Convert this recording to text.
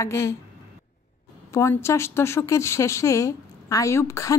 আগে। 50 দশকের শেষে আইয়ুব খান।